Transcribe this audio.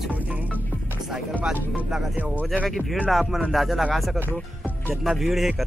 छोड़ दूँ। साइकिल में आज बहुत लागत है। वो जगह की भीड़ ला आप मन अंदाजा लगा सकत हो, जितना भीड़ है।